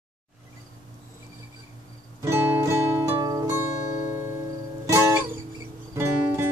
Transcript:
(no speech)